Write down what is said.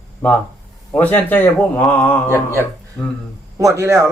บ่โอ้เซียนชัยภูมิอ๋อ เยี่ยมเยี่ยม อืม งวดที่แล้ว